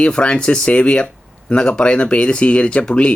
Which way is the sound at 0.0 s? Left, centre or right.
Left.